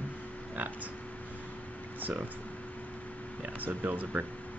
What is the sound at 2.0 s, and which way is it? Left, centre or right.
Speech, right.